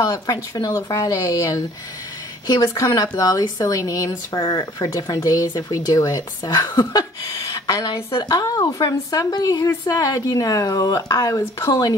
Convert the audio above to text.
Call it French Vanilla Friday, and he was coming up with all these silly names for different days if we do it. So, and I said, oh, from somebody who said, you know, I was pulling